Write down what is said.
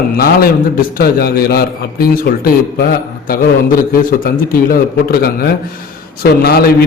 நாளை வந்து டிஸ்சார்ஜ் ஆகிறார் அப்படின்னு சொல்லிட்டு இப்போ தகவல் வந்திருக்கு. ஸோ தந்தி டிவியில் அதை போட்டிருக்காங்க. ஸோ நாளை.